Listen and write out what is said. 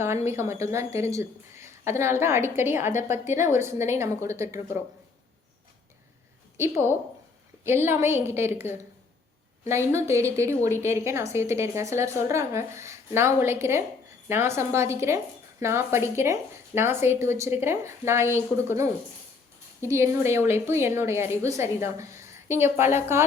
ஆன்மீகம் மட்டும்தான் தெரிஞ்சுது. அதனால தான் அடிக்கடி அதை பற்றின ஒரு சிந்தனை நம்ம கொடுத்துட்ருக்குறோம். இப்போது எல்லாமே என்கிட்ட இருக்குது, நான் இன்னும் தேடி தேடி ஓடிட்டே இருக்கேன், நான் சேர்த்துட்டே இருக்கேன். சிலர் சொல்கிறாங்க, நான் உழைக்கிறேன், நான் சம்பாதிக்கிறேன், நான் படிக்கிறேன், நான் சேர்த்து வச்சுருக்கிறேன், நான் ஏன் கொடுக்கணும், இது என்னுடைய உழைப்பு, என்னுடைய அறிவு. சரிதான். நீங்கள் பல கால